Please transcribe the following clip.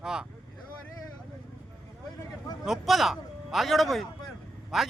ആ 30-ആ? ബാക്കി എവിടെ പോയി? ബാക്കി.